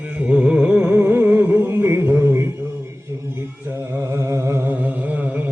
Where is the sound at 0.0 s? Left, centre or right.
Centre.